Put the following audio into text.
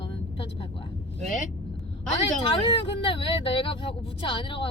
편집할 거야. 왜? 아니 자기는 근데 왜 내가 자꾸 부채 아니라고.